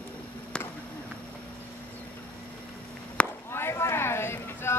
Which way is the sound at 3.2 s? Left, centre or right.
Centre.